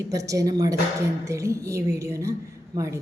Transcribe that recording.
ಪರಿಚಯನ ಮಾಡೋದಕ್ಕೆ ಅಂತೇಳಿ ಈ ವಿಡಿಯೋನ ಮಾಡಿದ್ದು.